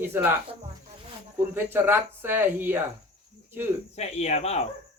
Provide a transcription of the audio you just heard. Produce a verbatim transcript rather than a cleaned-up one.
อิสระ คุณเพชรรัตน์แซ่เฮีย ชื่อ แซ่เอียเปล่า